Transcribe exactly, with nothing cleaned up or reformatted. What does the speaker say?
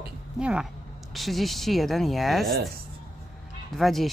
Nie ma. trzydzieści jeden jest. Jest. dwadzieścia.